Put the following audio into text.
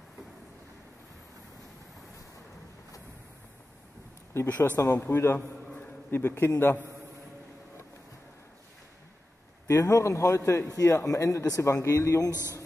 Liebe Schwestern und Brüder, liebe Kinder, wir hören heute hier am Ende des Evangeliums.